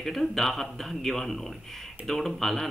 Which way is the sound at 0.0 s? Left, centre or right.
Centre.